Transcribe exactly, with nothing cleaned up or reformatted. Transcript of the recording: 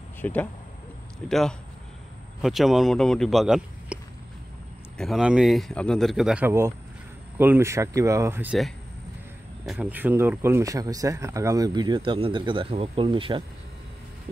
সেটা। এটা হচ্ছে আমার মোটামুটি বাগান। এখন আমি আপনাদেরকে দেখাবো কলমি শাক কীভাবে হয়েছে। এখন সুন্দর কলমি শাক হয়েছে। আগামী ভিডিওতে আপনাদেরকে দেখাবো কলমি শাক।